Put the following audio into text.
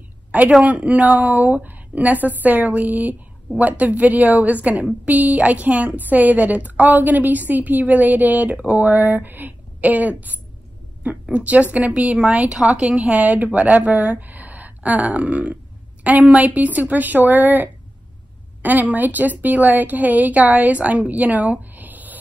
I don't know necessarily what the video is gonna be. I can't say that it's all gonna be CP related or it's just gonna be my talking head, whatever. And it might be super short, and it might just be like, hey guys, I'm, you know,